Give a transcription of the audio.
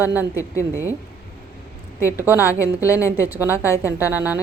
అని నన్ను తిట్టింది. తిట్టుకో నాకెందుకులే, నేను తెచ్చుకున్న కాయ తింటానన్నాను.